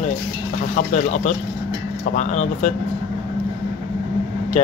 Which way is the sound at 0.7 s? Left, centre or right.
Left.